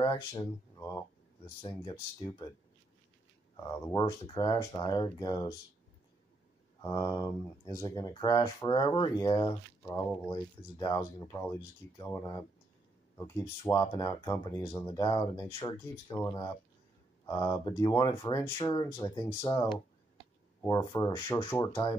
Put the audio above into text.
Direction, well, this thing gets stupid. The worse the crash, the higher it goes. Is it going to crash forever? Yeah, probably, because the Dow's going to probably just keep going up. They'll keep swapping out companies on the Dow to make sure it keeps going up. But do you want it for insurance? I think so. Or for a short, short time.